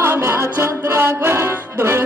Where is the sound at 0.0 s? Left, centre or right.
Right.